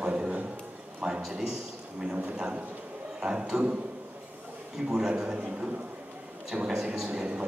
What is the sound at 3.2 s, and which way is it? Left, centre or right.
Speech, centre.